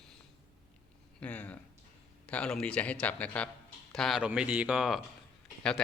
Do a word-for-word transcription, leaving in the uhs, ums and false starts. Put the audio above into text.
อ่า ถ้าอารมณ์ดีจะให้จับนะครับ ถ้าอารมณ์ไม่ดีก็ แล้วแต่